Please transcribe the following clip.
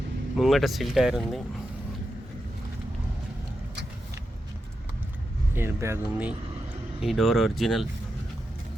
ముంగట సిల్ టైర్ ఉంది. Air bag ఉంది. ఈ డోర్ ఒరిజినల్.